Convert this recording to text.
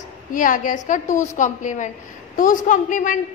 ये आ गया इसका two's complement. Two's complement.